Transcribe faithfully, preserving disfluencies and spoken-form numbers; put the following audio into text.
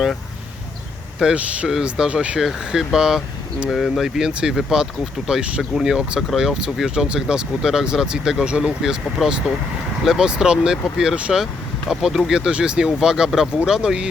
Też zdarza się chyba najwięcej wypadków tutaj, szczególnie obcokrajowców jeżdżących na skuterach, z racji tego, że ruch jest po prostu lewostronny po pierwsze, a po drugie też jest nieuwaga, brawura, no i